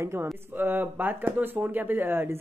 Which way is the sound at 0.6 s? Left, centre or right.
Right.